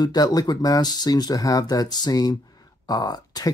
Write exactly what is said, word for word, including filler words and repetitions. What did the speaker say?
That liquid mask seems to have that same uh, texture.